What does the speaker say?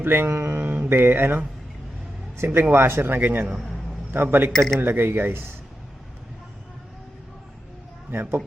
Simpleng washer na ganyan, no. Tama, baliktad yung lagay, guys. Yan.